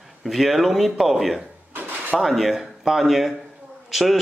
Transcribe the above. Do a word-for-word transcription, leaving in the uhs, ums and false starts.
Wielu mi powie: Panie, Panie, czy